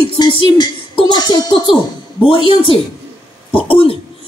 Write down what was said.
之心，讲我这个国主无用这不君。